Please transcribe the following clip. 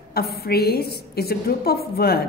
A phrase is a group of words.